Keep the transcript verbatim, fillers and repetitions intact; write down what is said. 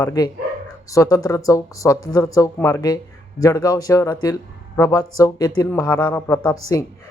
मार्गे स्वतंत्र चौक, स्वातंत्र्य चौक मार्गे जळगाव शहरातील प्रभात चौक येथील महाराणा प्रताप सिंग.